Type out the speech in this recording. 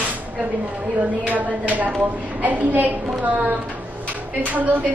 Gabi na, yun, nahirapan talaga ako. I feel like mga 5 hanggang